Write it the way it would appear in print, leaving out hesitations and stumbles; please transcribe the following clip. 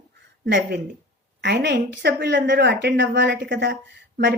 నవ్వింది. అయినా ఇంటి సభ్యులందరూ అటెండ్ అవ్వాలట కదా, మరి.